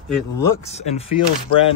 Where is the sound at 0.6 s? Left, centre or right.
Centre.